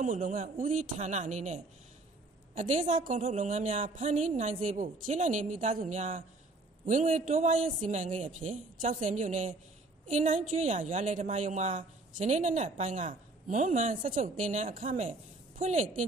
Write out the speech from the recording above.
မှုလုပ်ငန်းဦးစီးဌာနအနေနဲ့ အသေးစားကုန်ထုတ်လုပ်ငန်းများဖန်တီးနိုင်စေဖို့ ကျေးလက်နေမိသားစုများဝင်ငွေတိုးပွားရေးစီမံကိန်းအဖြစ် ကျောက်ဆည်မြို့နယ်အင်းတိုင်းကျွေးရာရွာလယ်ဓမ္မယုံမှာ ယနေ့နံနက်ပိုင်းက မွမ်းမံစက်ချုပ်သင်တန်းအခမဲ့ဖွင့်လှစ်သင်